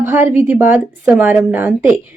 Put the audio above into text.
આભાર વિધિ બાદ સમારંભના અંતે.